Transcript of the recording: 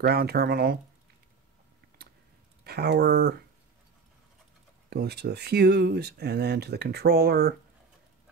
Ground terminal. Power goes to the fuse and then to the controller.